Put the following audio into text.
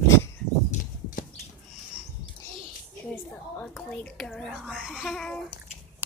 Here's the ugly girl.